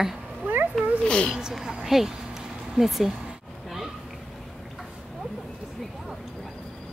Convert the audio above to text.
Where's Rosie? Hey, Missy.